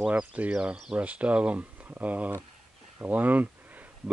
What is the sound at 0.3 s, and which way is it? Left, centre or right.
Speech, right.